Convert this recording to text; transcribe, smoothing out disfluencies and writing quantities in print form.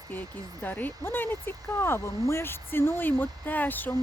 Якісь дари. Воно й не цікаво. Ми ж цінуємо те, що